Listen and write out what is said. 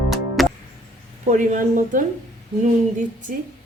পরিমাণ মতন নুন দিচ্ছি।